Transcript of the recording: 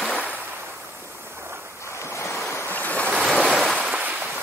(no speech)